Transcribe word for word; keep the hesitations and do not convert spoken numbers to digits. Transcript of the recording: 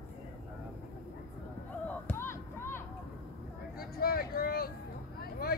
Good try, girls. I like.